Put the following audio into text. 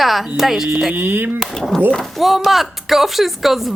Dajesz, Kitek. Ło matko, wszystko.